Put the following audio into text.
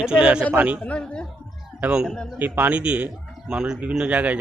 চলে আসে পানি এবং এই পানি দিয়ে মানুষ বিভিন্ন জায়গায়।